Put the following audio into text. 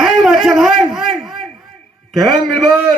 બાદશાહ ખાન. કેમ બિરબલ?